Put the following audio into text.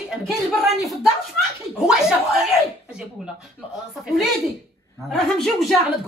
كاين البراني في الدار، واش معاكي؟ هو جابونا صافي. وليدي راها مجوجه.